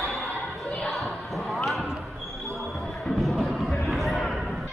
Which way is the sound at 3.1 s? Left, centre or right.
Centre.